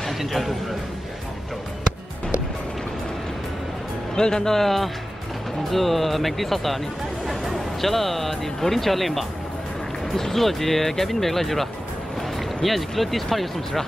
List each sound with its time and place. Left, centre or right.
0.3 s speech: centre
4.1 s speech: centre